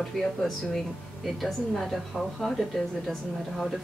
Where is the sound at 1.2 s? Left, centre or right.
Centre.